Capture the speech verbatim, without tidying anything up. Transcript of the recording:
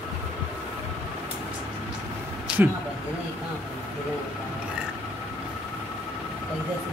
कहाँ बजे नहीं, कहाँ बजे। कैसे।